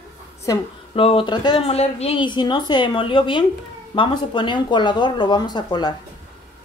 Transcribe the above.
Lo traté de moler bien y si no se molió bien, vamos a poner un colador, lo vamos a colar.